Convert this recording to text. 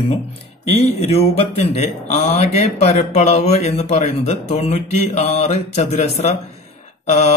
ഈ രൂപത്തിന്റെ ആകെ പരപ്പളവ് എന്ന് പറയുന്നത് 96 ചതുരശ്ര